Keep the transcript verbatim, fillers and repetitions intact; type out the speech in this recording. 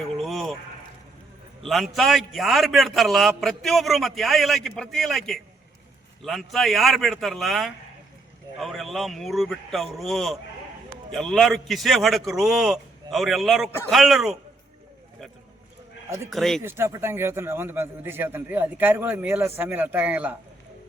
ಗಳು ಲಂಚ ಯಾರು ಬೇಡ್ತಾರಲ್ಲ ಪ್ರತಿಯೊಬ್ರು, ಮತ್ತೆ ಯಾವ ಇಲಾಖೆ, ಪ್ರತಿ ಇಲಾಖೆ ಲಂಚ ಯಾರು ಬೇಡ್ತಾರಲ್ಲ ಅವರೆಲ್ಲ ಮೂರು ಬಿಟ್ಟವರು, ಎಲ್ಲರೂ ಕಿಸೆ ಹೊಡಕರು, ಅವರೆಲ್ಲರೂ ಕಳ್ಳರು. ಅದಕ್ಕೆ ಇಷ್ಟಪಟ್ಟಂಗೆ ಹೇಳ್ತೇನೆ, ಒಂದು ಉದ್ದೇಶ ಹೇಳ್ತೇನೆ ರೀ. ಅಧಿಕಾರಿಗಳು ಮೇಲ ಸಮೇಲ ಅಟ್ಟಾಗಂಗಿಲ್ಲ.